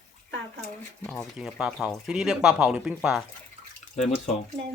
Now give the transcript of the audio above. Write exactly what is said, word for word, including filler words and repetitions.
ปลาเผา อ๋อไปกินกับปลาเผา ที่นี่เรียกปลาเผาหรือปิ้งปลา ได้หมดสอง ได้